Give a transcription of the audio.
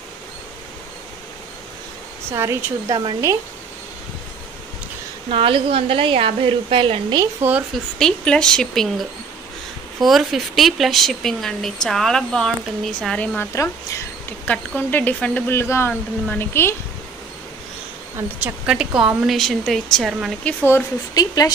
శారీ చూద్దామండి. 450 రూపాయలండి. 450 plus shipping, 450 plus shipping అండి. చాలా బాగుంటుంది ఈ శారీ మాత్రం, కట్టుకుంటే డిఫెండబుల్గా ఉంటుంది మనకి. అంత చక్కటి కాంబినేషన్తో ఇచ్చారు మనకి. 450 ప్లస్.